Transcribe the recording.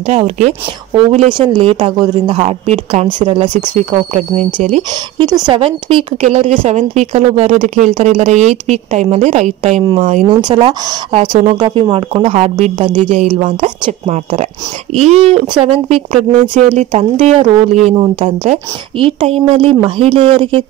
ಅವ್ರಿಗೆ ovulation late ಆಗೋದ್ರಿಂದ heart beat ಕಾಣಿಸಿರಲ್ಲ 6 weak of ಪ್ರೆಗ್ನೆನ್ಸಿಯಲ್ಲಿ. ಇದು 7th week, ಕೆಲವರಿಗೆ 7th ವೀಕಲ್ಲೂ ಬರೋದಕ್ಕೆ ಹೇಳ್ತಾರೆ, ಇಲ್ಲರೆ 8th week ಟೈಮಲ್ಲಿ ರೈಟ್ ಟೈಮ್ ಇನ್ನೊಂದ್ಸಲ ಸೋನೋಗ್ರಫಿ ಮಾಡಿಕೊಂಡು ಹಾರ್ಟ್ ಬೀಟ್ ಬಂದಿದೆಯಾ ಇಲ್ವಾ ಅಂತ ಚೆಕ್ ಮಾಡ್ತಾರೆ. ಈ 7th week ಪ್ರೆಗ್ನೆನ್ಸಿಯಲ್ಲಿ ತಂದೆಯ ರೋಲ್ ಏನು ಅಂತಂದರೆ, ಈ ಟೈಮಲ್ಲಿ ಮಹಿಳೆಯರಿಗೆ